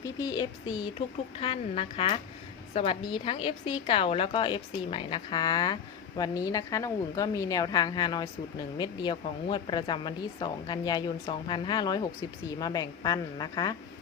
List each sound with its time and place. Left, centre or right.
0.0 s a woman's voice: centre